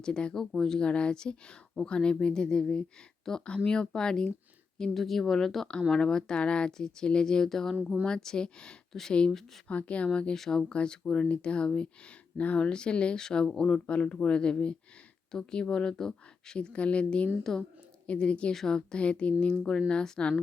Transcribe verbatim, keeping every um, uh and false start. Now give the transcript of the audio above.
যে দেখো গোঁজ গাড়া আছে, ওখানে বেঁধে দেবে। তো আমিও পারি, কিন্তু কি বলো তো, আমার আবার তাড়া আছে, ছেলে যেহেতু এখন ঘুমাচ্ছে, তো সেই ফাঁকে আমাকে সব কাজ করে নিতে হবে, না হলে ছেলে সব ওলট পালট করে দেবে। তো কী বলো তো, শীতকালের দিন তো, এদেরকে সপ্তাহে তিন দিন করে না স্নান।